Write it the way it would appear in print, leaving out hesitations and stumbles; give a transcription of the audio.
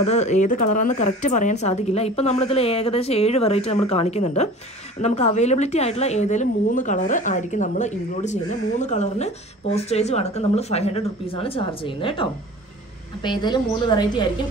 അത് ഏത് കളറാണെന്ന് കറക്റ്റ് പറയാൻ സാധിക്കില്ല. ഇപ്പം നമ്മളിതിൽ ഏകദേശം 7 വെറൈറ്റി നമ്മൾ കാണിക്കുന്നുണ്ട്. നമുക്ക് അവൈലബിലിറ്റി ആയിട്ടുള്ള ഏതെങ്കിലും 3 കളർ ആയിരിക്കും നമ്മൾ ഇൻക്ലൂഡ് ചെയ്യുന്നത്. 3 കളറിന് പോസ്റ്റേജ് അടക്കം നമ്മൾ 500 റുപ്പീസാണ് ചാർജ് ചെയ്യുന്നത് കേട്ടോ. അപ്പോൾ ഏതെങ്കിലും 3 വെറൈറ്റി ആയിരിക്കും.